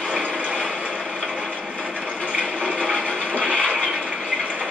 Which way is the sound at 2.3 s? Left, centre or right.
Right.